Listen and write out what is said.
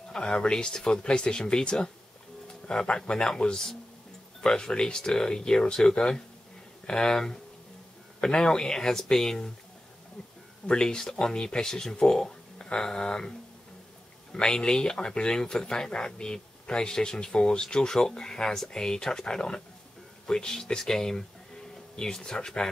Released for the PlayStation Vita, back when that was first released a year or two ago. But now it has been released on the PlayStation 4. Mainly, I presume, for the fact that the PlayStation 4's DualShock has a touchpad on it, which this game used the touchpad.